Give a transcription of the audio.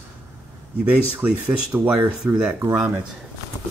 You basically fish the wire through that grommet.